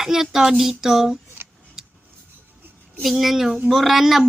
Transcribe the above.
Nyo to dito. Tingnan nyo, bura na.